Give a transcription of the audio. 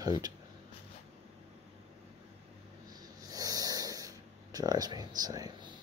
Hoot. Drives me insane.